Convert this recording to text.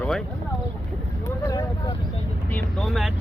कार्रवाई। टीम दो मैच।